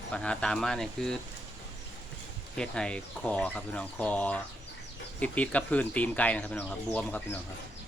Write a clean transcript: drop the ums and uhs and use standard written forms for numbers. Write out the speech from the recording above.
ปัญหาตามมาเนี่ยคือ เฮ็ดให้คอครับพี่น้องคอ ติดๆกับพื้นตีนไก่นะครับพี่น้องครับบวมครับพี่น้องครับ